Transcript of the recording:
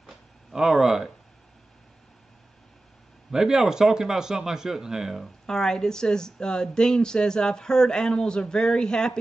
All right. Maybe I was talking about something I shouldn't have. All right. It says, Dean says, I've heard animals are very happy.